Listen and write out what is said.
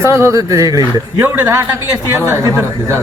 होत होते इकडे इकडे. एवढे 10 टाकले असते एकदाच तिथं.